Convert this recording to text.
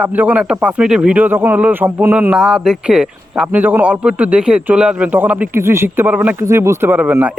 আপনি যখন একটা 5 মিনিটের ভিডিও যখন হলো সম্পূর্ণ না দেখে আপনি যখন অল্প একটু দেখে চলে আসবেন, তখন আপনি কিছুই শিখতে পারবেন না, কিছুই বুঝতে পারবেন না।